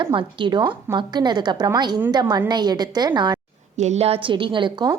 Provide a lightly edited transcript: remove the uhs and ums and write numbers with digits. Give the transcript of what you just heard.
மக்கிடும். மக்குனதுக்கப்புறமா இந்த மண்ணை எடுத்து நான் எல்லா செடிகளுக்கும்.